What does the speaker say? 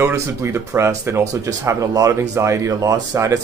Noticeably depressed and also just having a lot of anxiety, a lot of sadness.